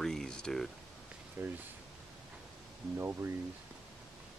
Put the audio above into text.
Breeze, dude. There's no breeze.